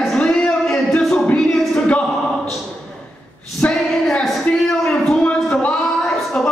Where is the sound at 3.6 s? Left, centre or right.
Centre.